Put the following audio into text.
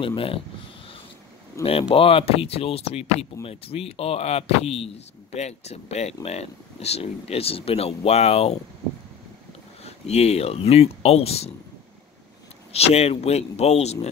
Man. Man, but RIP to those three people, man. 3 RIPs back to back, man. This has been a wild year. Luke Olson, Chadwick Boseman.